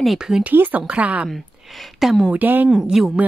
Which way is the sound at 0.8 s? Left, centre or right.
Right.